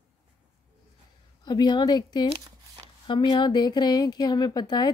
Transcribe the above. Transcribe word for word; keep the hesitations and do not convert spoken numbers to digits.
अब यहाँ देखते हैं, हम यहाँ देख रहे हैं कि हमें पता है।